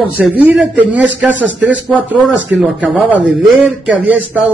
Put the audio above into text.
Concebir, tenía escasas 3, 4 horas que lo acababa de ver, que había estado.